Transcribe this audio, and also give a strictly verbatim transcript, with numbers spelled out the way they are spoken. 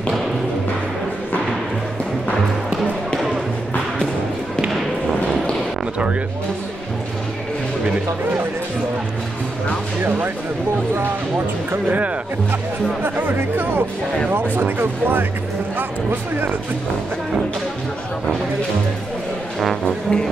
The target. I mean, Yeah, right in the bullseye, watch them come in. Yeah. That would be cool. And all of a sudden it goes blank. Oh, what's the hit it?